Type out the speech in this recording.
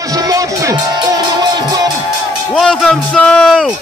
All the way from Walthamstow!